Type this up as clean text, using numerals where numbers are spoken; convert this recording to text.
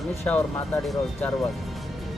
ಅಮಿತ್ ಶಾ ಅವರು ಮಾತಾಡಿರೋ ವಿಚಾರವಾಗಿ.